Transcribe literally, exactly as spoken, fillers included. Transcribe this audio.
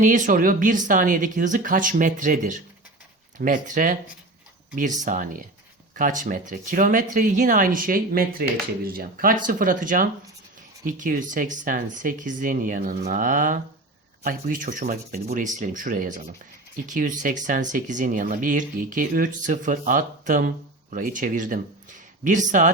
Neyi soruyor? Bir saniyedeki hızı kaç metredir? Metre bir saniye. Kaç metre? Kilometreyi yine aynı şey metreye çevireceğim. Kaç sıfır atacağım? iki yüz seksen sekizin yanına. Ay bu hiç hoşuma gitmedi. Burayı silelim. Şuraya yazalım. iki yüz seksen sekizin yanına bir, iki, üç, sıfır attım. Burayı çevirdim. bir saat.